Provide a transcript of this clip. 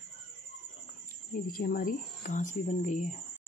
ये देखिए हमारी घास भी बन गई है।